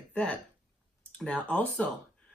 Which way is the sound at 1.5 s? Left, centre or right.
Left.